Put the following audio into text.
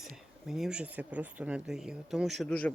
Мені вже це просто надоїло, тому що дуже.